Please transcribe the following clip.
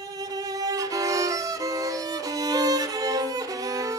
(no speech)